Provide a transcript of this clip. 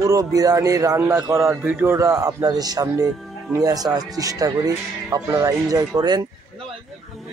পুরো বিরিয়ানি রান্না করার ভিডিওটা আপনাদের সামনে নিয়ে আসার চেষ্টা করি, আপনারা এনজয় করেন।